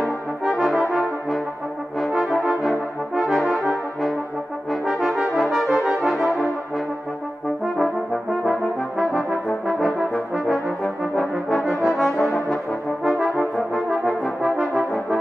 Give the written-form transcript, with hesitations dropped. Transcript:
(no speech)